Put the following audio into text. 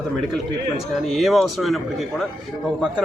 Medical treatments కానీ ఏం అవసరమైనప్పటికీ కూడా ఒక పక్కన.